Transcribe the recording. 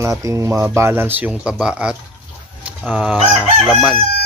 Nating ma-balance yung taba at laman.